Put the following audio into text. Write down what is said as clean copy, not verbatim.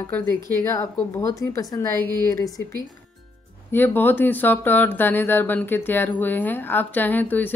बनाकर देखिएगा, आपको बहुत ही पसंद आएगी ये रेसिपी। ये बहुत ही सॉफ्ट और दानेदार बनके तैयार हुए हैं। आप चाहें तो इसे